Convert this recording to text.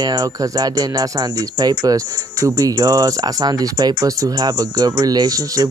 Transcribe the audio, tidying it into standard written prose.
Cause I did not sign these papers to be yours. I signed these papers to have a good relationship.